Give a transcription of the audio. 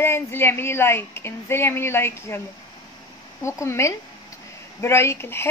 انزلي اعملي like، انزلي اعملي like يلا، و comment برأيك الحلو.